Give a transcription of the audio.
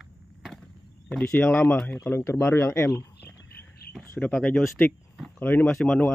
Edisi yang lama ya, kalau yang terbaru yang M sudah pakai joystick. Kalau ini masih manual.